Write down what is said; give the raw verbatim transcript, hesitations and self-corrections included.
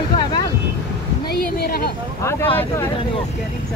नहीं, ये मेरा है। हाँ, तेरा ही तो है।